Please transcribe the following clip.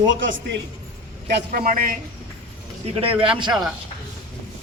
युवक असतील, त्याचप्रमाणे तिकडे व्यायामशाळा.